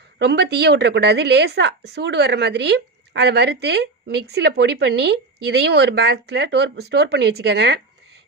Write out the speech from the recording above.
ரொம்ப தீய விட்டுறக்கூடாது, லேசாக சூடு வர்ற மாதிரி அதை வறுத்து மிக்சியில் பொடி பண்ணி இதையும் ஒரு பாக்ஸில் ஸ்டோர் பண்ணி வச்சுக்கோங்க.